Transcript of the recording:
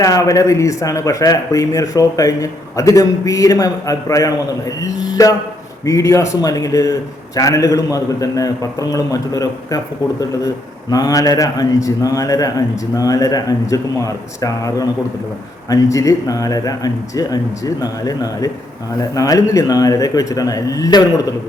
രാവിലെ റിലീസാണ്. പക്ഷേ premiere show കഴിഞ്ഞ് അതിഗംഭീരമായ അഭിപ്രായമാണ് വന്നിട്ടുള്ളത്. എല്ലാ മീഡിയാസും അല്ലെങ്കിൽ ചാനലുകളും അതുപോലെ തന്നെ പത്രങ്ങളും മറ്റുള്ളവരൊക്കെ കൊടുത്തിട്ടുള്ളത് 4.5 5 4.5 5 4.5 ഒക്കെ മാർക്ക് സ്റ്റാറാണ് കൊടുത്തിട്ടുള്ളത്. 5-ൽ 4.5 5 5 4 4 4 നാലൊന്നുമില്ല, 4.5 ഒക്കെ വെച്ചിട്ടാണ് എല്ലാവരും കൊടുത്തിട്ടുള്ളത്.